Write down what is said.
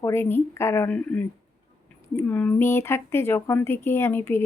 করিনি, কারণ মেয়ে থাকতে যখন থেকে আমি।